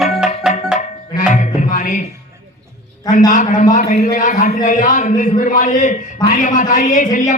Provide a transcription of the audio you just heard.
விநாயகர் பெருமானே, கந்தா கடம்பா கைதுவேலா கார்த்திகேயா ரங்கேச பெருமாளே, மாரியம்மா தாயே, செல்லியம்மா.